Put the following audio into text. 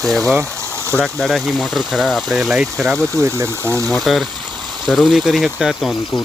તે હવે થોડાક દાડાથી મોટર ખરાબ, આપણે લાઇટ ખરાબ હતું એટલે મોટર શરૂ નહીં કરી શકતા, તો.